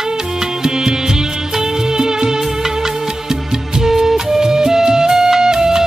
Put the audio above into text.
(no speech)